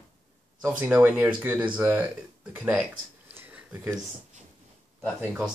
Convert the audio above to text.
It's obviously nowhere near as good as the Kinect, because that thing costs